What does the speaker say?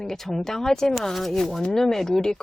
게 정당하지만 이 원룸의 룰이.